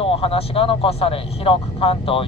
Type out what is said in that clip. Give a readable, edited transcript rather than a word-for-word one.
お話が残され、広く関東。